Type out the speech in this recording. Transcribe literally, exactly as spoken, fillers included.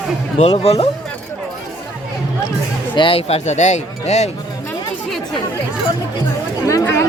বলো বলো। এই ফারজাদ, এই এই। ম্যাম কি খেয়েছেন? ম্যাম।